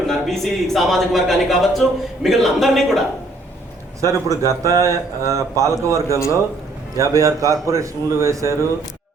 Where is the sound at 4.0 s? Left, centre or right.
Right.